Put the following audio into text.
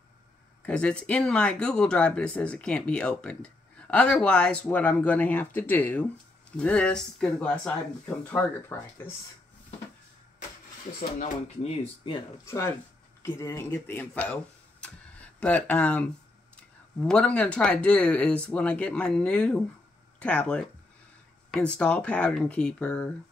Because it's in my Google Drive, but it says it can't be opened. Otherwise, what I'm going to have to do, this is going to go outside and become target practice. Just so no one can use, you know, try to get in and get the info. But what I'm going to try to do is when I get my new tablet, install Pattern Keeper.